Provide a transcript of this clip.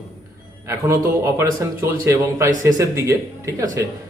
এখনও তো অপারেশন চলছে এবং প্রায় শেষের দিকে, ঠিক আছে।